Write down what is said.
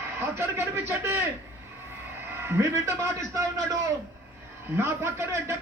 అక్కడ కనిపించండి. మీ బిడ్డ మాటిస్తా ఉన్నాడు. నా పక్కనే.